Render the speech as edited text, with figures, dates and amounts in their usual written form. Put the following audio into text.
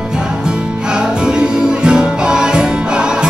Hallelujah, by and by.